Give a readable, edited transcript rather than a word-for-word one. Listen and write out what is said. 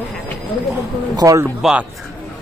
Called Bath.